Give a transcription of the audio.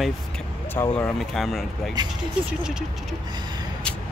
My towel around my camera and be like.